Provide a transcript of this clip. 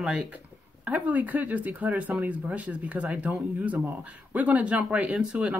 Like, I really could just declutter some of these brushes because I don't use them all. We're going to jump right into it.